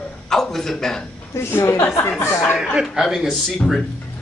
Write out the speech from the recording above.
Out with it, man. There's no innocent side. Having a secret.